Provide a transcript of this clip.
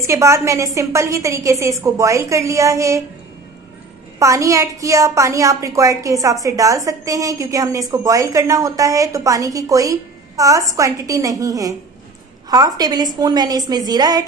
इसके बाद मैंने सिंपल ही तरीके से इसको बॉईल कर लिया है। पानी ऐड किया, पानी आप रिक्वायर्ड के हिसाब से डाल सकते हैं क्योंकि हमने इसको बॉईल करना होता है तो पानी की कोई खास क्वांटिटी नहीं है। Half table spoon मैंने इसमें ज़ीरा ऐड।